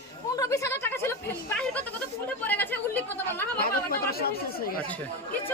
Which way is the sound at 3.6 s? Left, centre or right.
Left.